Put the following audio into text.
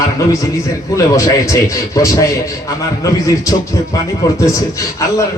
নবীজি নিজের কোলে বসাইছে, বসায় আমার নবীজির চোখ থেকে পানি পড়তেছে। আল্লাহর।